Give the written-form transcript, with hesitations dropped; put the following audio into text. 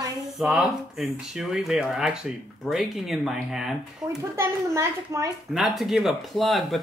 Soft and chewy. They are actually breaking in my hand. Can we put them in the Magic Mike? Not to give a plug, but